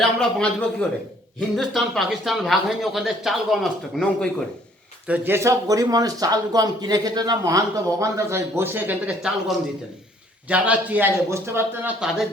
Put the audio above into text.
আমরা বাঁচবো কী করে? হিন্দুস্তান পাকিস্তান ভাগ হয়নি, ওখান থেকে চাল গম আসতো নৌকোয় করে। তো যেসব গরিব মানুষ চাল গম কিনে খেতে না, মহান্ত ভগবান দাস বসে এখান থেকে চাল গম দিতেন। যারা চেয়ারে বসতে পারতেন না তাদের।